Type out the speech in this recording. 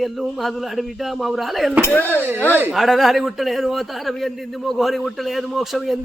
ఎల్లు మాదులు అడవిట మౌరాల ఎల్లు. ఆడదాని గుట్టలేదు అవతారం ఎందింది, మొగోని గుట్టలేదు మోక్షం.